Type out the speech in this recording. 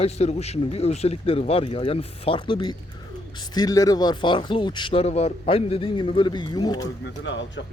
Kayseri kuşunun bir özellikleri var ya. Yani farklı bir stilleri var, farklı uçuşları var. Aynı dediğin gibi böyle bir yumurta. O mesela alçak.